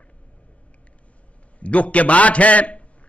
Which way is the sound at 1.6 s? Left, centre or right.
Left.